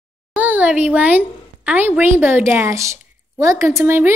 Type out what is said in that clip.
Hello everyone, I'm Rainbow Dash. Welcome to my room.